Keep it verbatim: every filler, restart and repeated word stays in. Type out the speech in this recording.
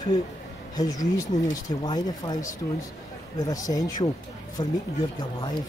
Put his reasoning as to why the five stones were essential for meeting your Goliath.